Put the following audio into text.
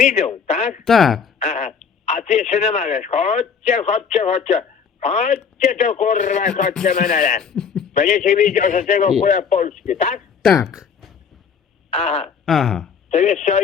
Widzą, tak? Tak. Aha. A ty jeszcze namawiasz. Chodźcie, chodźcie, chodźcie. Chodźcie to kurwa, chodźcie menele. Będziecie widzieć ostatniego chuja Polski, tak? Tak. Aha. Aha. To wiesz co,